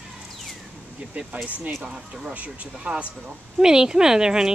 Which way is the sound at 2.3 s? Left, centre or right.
Right.